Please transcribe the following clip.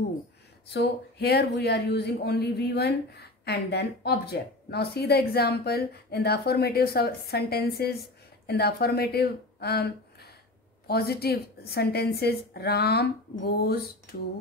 So here we are using only V1 and then object. Now see the example in the affirmative sentences. In the affirmative positive sentences, Ram goes to